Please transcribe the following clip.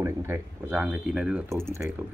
Này cũng thế, và Giang thì tí nữa là tôi cũng thế, tôi.